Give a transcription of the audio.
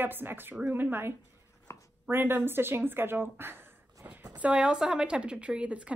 Up some extra room in my random stitching schedule. So I also have my temperature tree that's kind